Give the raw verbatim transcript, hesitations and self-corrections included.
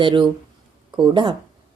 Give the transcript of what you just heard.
ಕೂಡ.